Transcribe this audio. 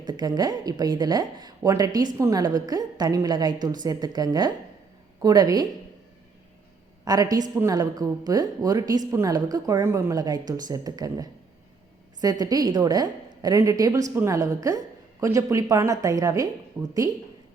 சேர்த்துக்கங்க. இப்போ இதில் 1.5 டீஸ்பூன் அளவுக்கு தனி மிளகாய் தூள் சேர்த்துக்கங்க. கூடவே அரை டீஸ்பூன் அளவுக்கு உப்பு, 1 டீஸ்பூன் அளவுக்கு குழம்பு மிளகாய் தூள் சேர்த்துக்கங்க. சேர்த்துட்டு இதோட 2 டேபிள் ஸ்பூன் அளவுக்கு கொஞ்சம் புளிப்பான தயிராகவே ஊற்றி.